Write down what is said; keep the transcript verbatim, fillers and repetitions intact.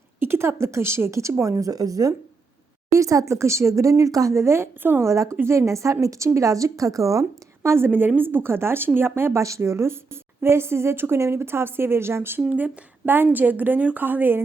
iki tatlı kaşığı keçi boynuzu özü, bir tatlı kaşığı granül kahve ve son olarak üzerine serpmek için birazcık kakao. Malzemelerimiz bu kadar. Şimdi yapmaya başlıyoruz. Ve size çok önemli bir tavsiye vereceğim. Şimdi bence granül kahve yerine